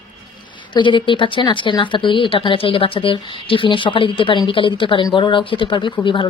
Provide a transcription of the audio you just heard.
তো এই যে দেখতেই পাচ্ছেন আজকের নাস্তা তৈরি। এটা আপনারা চাইলে বাচ্চাদের টিফিনে সকালে দিতে পারেন, বিকালে দিতে পারেন, বড়রাও খেতে পারবে, খুবই ভালো।